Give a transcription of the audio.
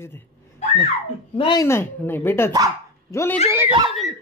नहीं नहीं नहीं नहीं बेटा, जोली जोली जोली।